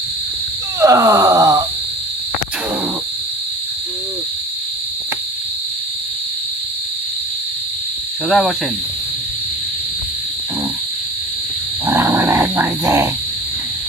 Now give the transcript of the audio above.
সোজা বসেন। ওরা আমার ব্যাগ মারিছে।